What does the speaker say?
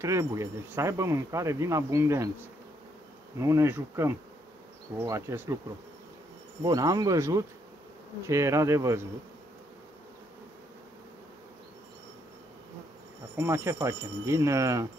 Trebuie, deci să aibă mâncare din abundență. Nu ne jucăm cu acest lucru. Bun, am văzut ce era de văzut. Acum ce facem? Din